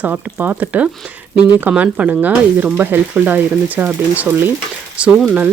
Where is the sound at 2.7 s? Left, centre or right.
Right.